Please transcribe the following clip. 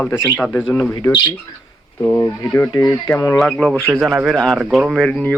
পালতেছেন তাদের জন্য ভিডিওটি। তো ভিডিওটি কেমন লাগলো অবশ্যই জানাবেন। আর গরমের নিয়ম।